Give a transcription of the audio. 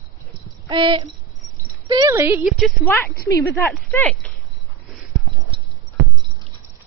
Bailey, you've just whacked me with that stick.